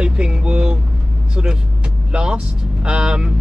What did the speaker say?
Hoping will sort of last.